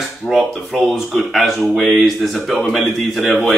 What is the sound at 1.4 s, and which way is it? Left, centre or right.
A man's voice, centre.